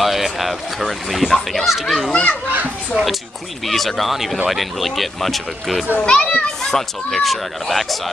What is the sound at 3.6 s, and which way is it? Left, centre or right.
Speech, centre.